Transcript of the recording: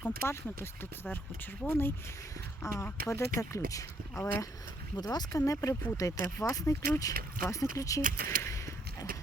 Компартмент, ось тут зверху червоний, кладете ключ. Але, будь ласка, не перепутайте власний ключ, власні ключі.